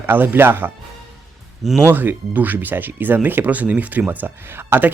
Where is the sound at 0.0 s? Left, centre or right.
Right.